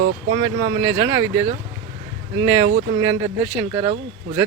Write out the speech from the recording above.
કોમેન્ટમાં મને જણાવી દેજો અને હું તમને અંદર દર્શન કરાવું. હું.